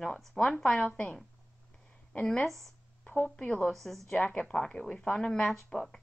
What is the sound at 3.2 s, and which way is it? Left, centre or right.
Speech, left.